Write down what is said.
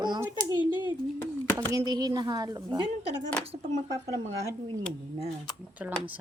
No? Oo, tagilid. Pag hindi hinahalo ba? Ganun talaga. Basta pag magpapalamang, haluin mo muna. Ito lang sa